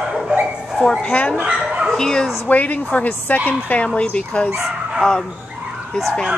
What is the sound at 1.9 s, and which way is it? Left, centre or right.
Speech, centre.